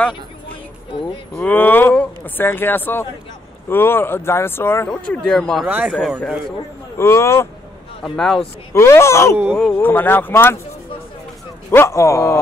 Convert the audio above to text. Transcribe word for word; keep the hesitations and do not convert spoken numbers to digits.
Ooh. Ooh, a sandcastle. Ooh, a dinosaur. Don't you dare mock the sandcastle. Ooh. A mouse. Ooh. Ooh. Come on now, come on. Uh oh.